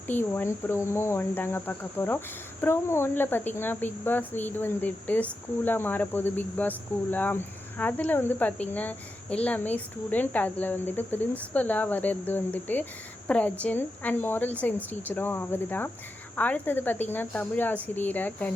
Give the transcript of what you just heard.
1 promo 1 தாங்க பார்க்க போகிறோம். ப்ரோமோ 1ல் பார்த்தீங்கன்னா பிக் பாஸ் வீடு வந்துட்டு ஸ்கூலாக மாறப்போகுது, பிக் பாஸ் ஸ்கூலாக. அதில் வந்து பார்த்திங்கன்னா எல்லாமே ஸ்டூடெண்ட். அதில் வந்துட்டு பிரின்ஸிபலாக வர்றது வந்துட்டு பிரஜன் and moral science டீச்சரும் அவர் தான். அடுத்தது பார்த்திங்கன்னா தமிழ் ஆசிரியராக.